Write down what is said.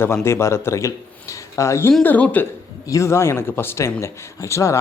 வந்தே பாரத் ரயில். இந்த ரூட்டு இதுதான் எனக்கு ஃபஸ்ட் டைமுங்க. ஆக்சுவலாக.